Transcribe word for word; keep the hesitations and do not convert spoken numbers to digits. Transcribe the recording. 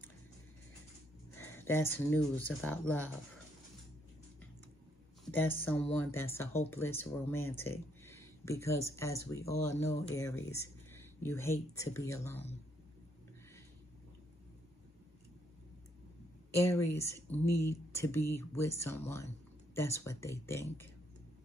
That's news about love. That's someone that's a hopeless romantic. Because as we all know, Aries, you hate to be alone. Aries need to be with someone. That's what they think.